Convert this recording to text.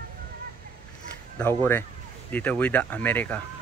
دا وګوره، دې ته وایي د امریکا.